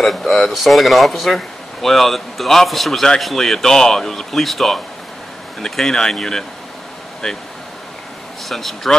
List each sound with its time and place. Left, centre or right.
0.0 s speech: centre
8.5 s speech: centre